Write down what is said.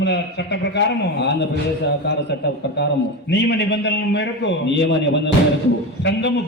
చట్ట ప్రకారము, ఆంధ్రప్రదేశ్ సహకార చట్ట ప్రకారము, నియమ నిబంధనల మేరకు, నియమ నిబంధనల మేరకు సంఘము.